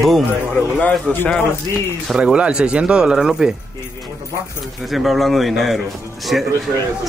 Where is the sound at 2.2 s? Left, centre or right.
Centre.